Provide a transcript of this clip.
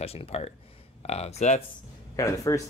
Touching the part. So that's kind of the first